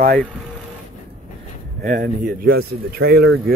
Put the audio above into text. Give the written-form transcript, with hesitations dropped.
Right. And he adjusted the trailer.